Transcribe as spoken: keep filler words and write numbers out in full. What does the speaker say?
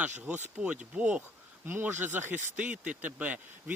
Господь Бог може захистити тебе від.